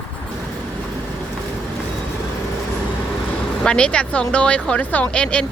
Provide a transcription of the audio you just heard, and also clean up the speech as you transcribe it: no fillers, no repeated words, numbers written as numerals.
วันนี้จัดส่งโดยขนส่ง NN.